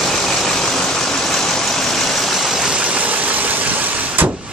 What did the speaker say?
(no speech)